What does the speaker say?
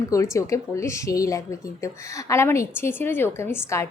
করছে, ওকে পরলে সেই লাগবে কিন্তু। আর আমার ইচ্ছেই ছিল যে ওকে আমি স্কার্ট।